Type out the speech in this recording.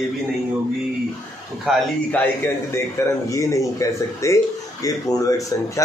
भी नहीं होगी। तो खाली इकाई के अंक देखकर हम ये नहीं कह सकते ये पूर्ण वर्ग संख्या।